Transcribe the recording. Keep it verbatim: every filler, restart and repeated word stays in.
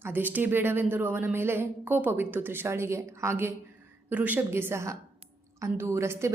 ಅದೆಷ್ಟೇ ಬೇಡವೆಂದರೂ ಅವನ ಮೇಲೆ ಕೋಪವಿತ್ತು ತ್ರಿಷಾಳಿಗೆ, ಹಾಗೆ ಋಷಭ್ಗೆ ಸಹ. ಅಂದು ರಸ್ತೆ.